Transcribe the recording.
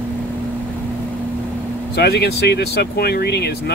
So as you can see, this subcooling reading is